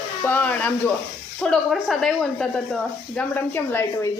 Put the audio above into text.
પણ આમ જો થોડોક વરસાદ આવ્યો ને તો ગામડામાં કેમ લાઇટ હોય?